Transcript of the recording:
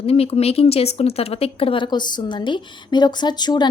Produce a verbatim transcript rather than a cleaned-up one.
మీకు మేకింగ్ చేసుకున్న తర్వాత ఇక్కడ వరకు వస్తుందండి. మీరు ఒకసారి చూడండి.